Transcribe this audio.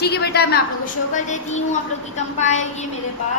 ठीक है बेटा, मैं आप लोगों को शो कर देती हूँ आप लोग की कंपाइल। ये मेरे पास।